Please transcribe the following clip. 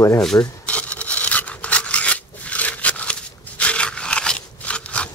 Whatever.